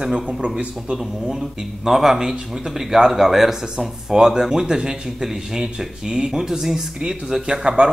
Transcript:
É meu compromisso com todo mundo. E novamente, muito obrigado, galera. Vocês são foda. Muita gente inteligente aqui. Muitos inscritos aqui acabaram